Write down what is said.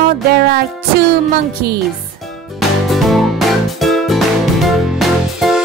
There are two monkeys.